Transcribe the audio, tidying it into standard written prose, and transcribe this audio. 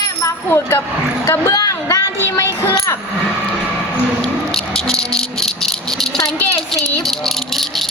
มาขูดกับกระเบื้องด้านที่ไม่เคลือบ สังเกตสี